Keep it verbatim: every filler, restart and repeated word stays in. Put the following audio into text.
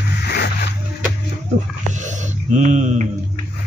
Tuh. Hmm.